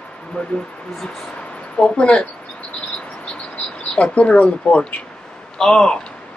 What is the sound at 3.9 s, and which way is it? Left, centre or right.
Speech, left.